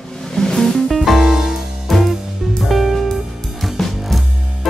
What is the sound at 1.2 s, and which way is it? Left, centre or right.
Music, centre.